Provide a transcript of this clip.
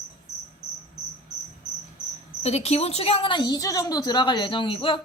근데 기본 축양은 한 2주 정도 들어갈 예정이고요.